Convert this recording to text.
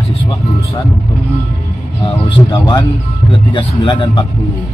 Siswa lulusan untuk wisudawan ke 39 dan 40.